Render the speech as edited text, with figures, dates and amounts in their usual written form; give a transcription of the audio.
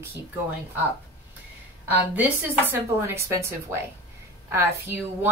Keep going up. This is the simple and expensive way. If you